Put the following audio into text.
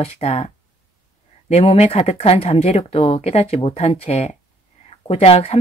것이다. 내 몸에 가득한 잠재력도 깨닫지 못한 채 고작